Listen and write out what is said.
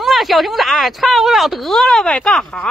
了，小熊仔，凑合了得了呗，干哈？